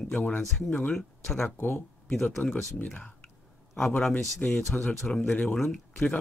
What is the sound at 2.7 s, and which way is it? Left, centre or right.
Speech, left.